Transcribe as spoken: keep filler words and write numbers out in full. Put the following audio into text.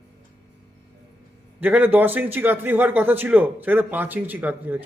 যেখানে দশ ইঞ্চি গাঁথনি হওয়ার কথা ছিল, সেখানে পাঁচ ইঞ্চি গাঁথনি হয়েছে।